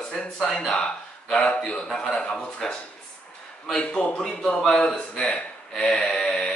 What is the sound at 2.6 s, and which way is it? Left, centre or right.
Speech, centre.